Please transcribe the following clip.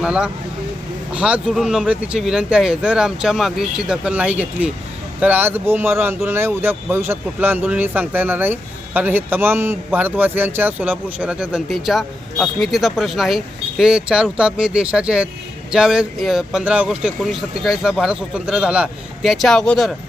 मला हात जोडून नम्रतेची विनंती आहे, जर आमच्या मागणीची दखल नाही घेतली तर आज बोंब मारो आंदोलन आहे, उद्या भविष्यात कुठलं आंदोलनही सांगता येणार नाही. कारण हे तमाम भारतवासियांच्या, सोलापूर शहराच्या जनतेच्या अस्मितेचा प्रश्न आहे. ते चार हुतात्मे देशाचे आहेत. ज्यावेळेस 15 ऑगस्ट 1947ला भारत स्वतंत्र झाला, त्याच्या अगोदर.